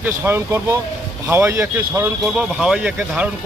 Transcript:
স্মরণ করব, ভাওয়াইয়াকে স্মরণ করব, ভাওয়াইয়াকে ধারণ।